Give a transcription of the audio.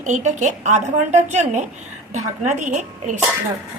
এইটাকে আধা ঘন্টার জন্যে ঢাকনা দিয়ে রেস্ট রাখবো।